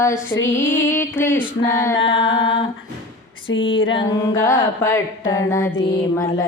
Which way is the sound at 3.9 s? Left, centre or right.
Centre.